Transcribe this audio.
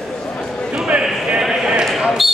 2 minutes,